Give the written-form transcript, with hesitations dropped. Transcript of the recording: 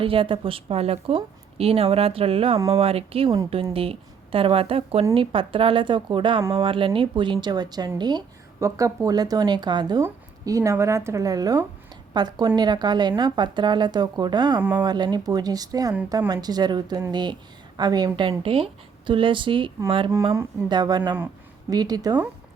పారిజాత పుష్పాలకు ఈ నవరాత్రులలో అమ్మవారికి ఉంటుంది. తర్వాత కొన్ని పత్రాలతో కూడా అమ్మవార్లని పూజించవచ్చండి. ఒక్క పూలతోనే కాదు, ఈ నవరాత్రులలో కొన్ని రకాలైన పత్రాలతో కూడా అమ్మవార్లని పూజిస్తే అంతా మంచి జరుగుతుంది. అవి ఏమిటంటే తులసి, మర్మం, దవనం. వీటితో.